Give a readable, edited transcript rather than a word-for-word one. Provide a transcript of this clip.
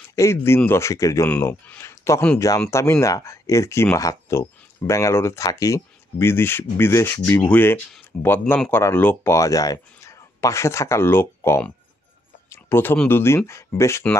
এই দিন দশেকের জন্য। তখন জানতামই না এর কী মাহাত্ম্য। ব্যাঙ্গালোরে থাকি, বিদেশ বিদেশ বিভুঁইয়ে বদনাম করার লোক পাওয়া যায়, পাশে থাকার লোক কম। প্রথম দুদিন বেশ।